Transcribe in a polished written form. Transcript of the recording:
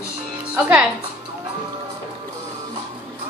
Okay.